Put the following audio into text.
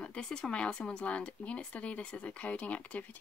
This is from my Alice in Wonderland unit study. This is a coding activity.